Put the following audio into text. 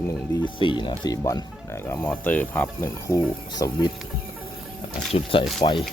1D4 นะ4บอลแล้วก็มอเตอร์พับ1คู่สวิตช์ ชุดใส่ไฟ